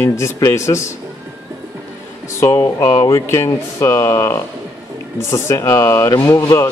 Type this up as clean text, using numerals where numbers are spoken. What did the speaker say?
In these places, so we can remove the